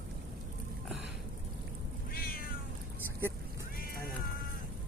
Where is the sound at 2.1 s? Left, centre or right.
Left.